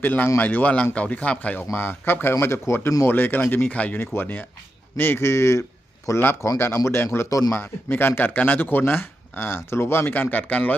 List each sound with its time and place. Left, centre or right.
0.0 s a man's voice: left
7.3 s a man's voice: left
7.5 s speech: left